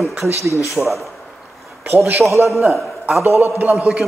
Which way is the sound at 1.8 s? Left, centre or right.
Right.